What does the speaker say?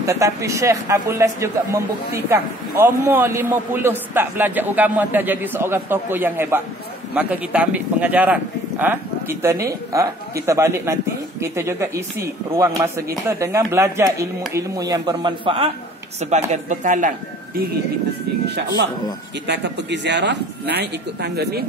Tetapi Syekh Abu Lais juga membuktikan umur 50 start belajar agama dah jadi seorang tokoh yang hebat. Maka kita ambil pengajaran. Kita ni, kita balik nanti, kita juga isi ruang masa kita dengan belajar ilmu-ilmu yang bermanfaat sebagai bekalan diri kita sendiri. InsyaAllah kita akan pergi ziarah, naik ikut tangga ni.